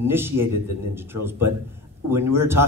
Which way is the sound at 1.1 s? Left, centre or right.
Right.